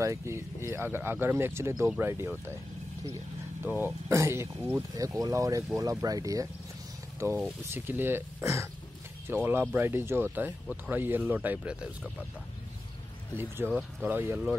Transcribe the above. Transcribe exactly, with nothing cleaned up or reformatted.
है कि ये अगर अगर में एक्चुअली दो वैरायटी होता है, ठीक है। तो एक ऊद, एक ओला और एक बोला वैरायटी है। तो उसी के लिए जो ओला वैरायटी जो होता है वो थोड़ा येलो टाइप रहता है, उसका पत्ता लीफ जो थोड़ा येलो।